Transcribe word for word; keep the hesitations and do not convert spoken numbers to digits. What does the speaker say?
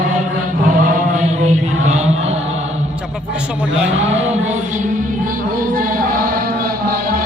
চাপড়া police সমন্বয়।